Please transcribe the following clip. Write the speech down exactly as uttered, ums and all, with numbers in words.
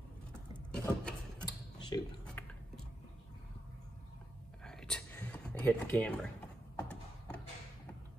Oh, shoot. All right, I hit the camera.